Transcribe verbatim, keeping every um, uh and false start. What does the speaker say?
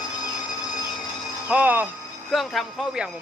ข้อเครื่องทำข้อเหวี่ยงผม